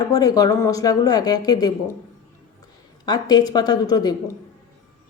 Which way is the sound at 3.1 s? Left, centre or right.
Centre.